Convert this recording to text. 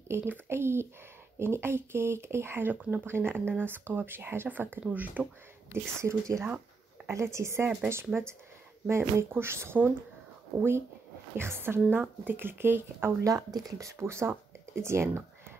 يعني في اي كيك، اي حاجة كنا بغينا اننا نسقوها بشي حاجة، فكنوجدوا ديك ال sirop ديالها على تساع باش ما يكونش سخون ويخسرنا ديك الكيك أو لا ديك البسبوسه ديالنا.